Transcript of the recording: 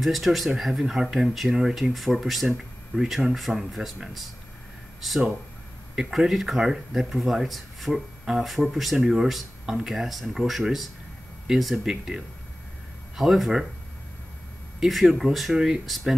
Investors are having a hard time generating 4% return from investments. So, a credit card that provides 4% rewards on gas and groceries is a big deal. However, if your grocery spending